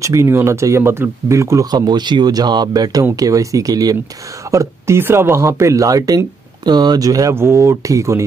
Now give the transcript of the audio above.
भी नहीं होना चाहिए, मतलब बिल्कुल खामोशी हो जहां आप बैठे हो KYC के लिए। और तीसरा वहां पे लाइटिंग जो है वो ठीक होनी।